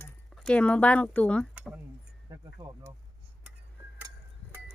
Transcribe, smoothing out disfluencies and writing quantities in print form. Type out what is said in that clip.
แกมาบ้านกกตูม มันจะกระสอบเนาะ